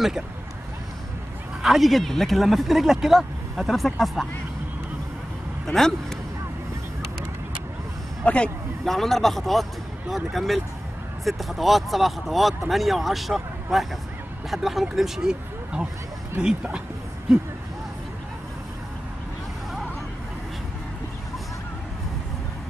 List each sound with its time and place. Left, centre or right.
1.6 s speech: centre
5.7 s speech: centre
8.2 s speech: centre
8.8 s speech: centre